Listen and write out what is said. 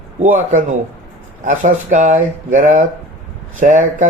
ओ आकानो, असाच काय घरात? सयाका.